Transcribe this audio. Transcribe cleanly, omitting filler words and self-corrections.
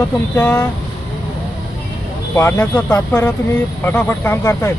तुमच्या पाडण्याचं तात्पर्य तुम्ही फटाफट काम करतायत.